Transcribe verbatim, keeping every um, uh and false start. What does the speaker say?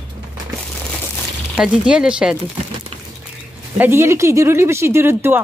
هادي ديالاش هادي؟ هادي هي اللي كيديروا لي باش يديروا الدواء.